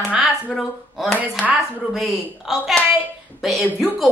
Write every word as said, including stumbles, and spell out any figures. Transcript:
hospital on his hospital bed, okay? But if you could